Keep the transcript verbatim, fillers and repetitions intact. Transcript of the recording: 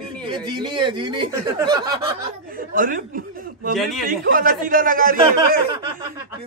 ये जीनी है, जीनी। अरे मम्मी पिंक वाला सीधा लगा रही है।